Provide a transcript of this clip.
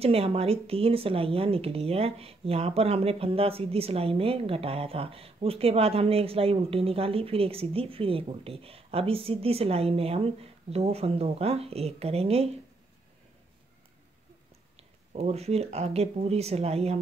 में हमारी 3 सिलाइयाँ निकली है। यहाँ पर हमने फंदा सीधी सिलाई में घटाया था, उसके बाद हमने एक सिलाई उल्टी निकाली, फिर एक सीधी, फिर एक उल्टी। अब इस सीधी सिलाई में हम 2 फंदों का एक करेंगे और फिर आगे पूरी सिलाई हम।